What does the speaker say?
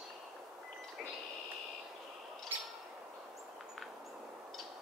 (no speech)